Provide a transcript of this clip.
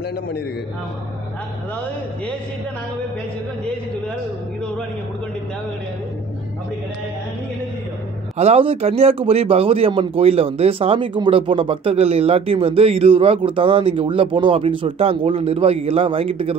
என்ன பண்ணியிருக்கு? ஆமாம், அதாவது ஜேசிட்ட நாங்கள் போய் பேசியிருக்கோம். ஜேசி சொல்லுவார் 20 ரூபா நீங்கள் கொடுக்க வேண்டிய தேவை கிடையாது, அப்படி கிடையாது. நீங்கள் என்ன செய்யும்? அதாவது கன்னியாகுமரி பகவதி அம்மன் கோயிலில் வந்து சாமி கும்பிட போன பக்தர்கள் எல்லாத்தையும் வந்து 20 ரூபா கொடுத்தா தான் நீங்கள் உள்ளே போகணும் அப்படின்னு சொல்லிட்டு அங்கே உள்ள நிர்வாகிகள்லாம் வாங்கிட்டு இருக்கிற.